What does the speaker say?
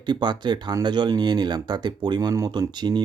একটি পাত্রে ঠান্ডা জল নিয়ে নিলাম, তাতে পরিমাণ মতন চিনি।